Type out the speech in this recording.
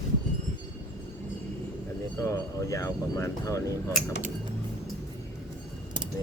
อันนี้ก็เอายาวประมาณเท่านี้พอครับ